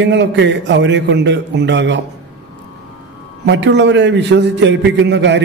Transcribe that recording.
കാര്യങ്ങളൊക്കെ അവരെ കൊണ്ട് ഉണ്ടാകാം. മറ്റുള്ളവരെ വിശ്വസിച്ചേൽപ്പിക്കുന്ന കാര്യം.